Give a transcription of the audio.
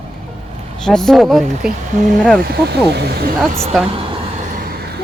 Що, А добрий. солодкий? Мені нравится, попробуй. Отстань.